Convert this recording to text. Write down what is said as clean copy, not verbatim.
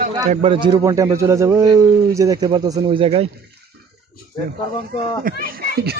একবারে 0 পয়েন্টে আমরা চলে যাবো, ওই যে দেখতে পারতেছেন ওই জায়গায়।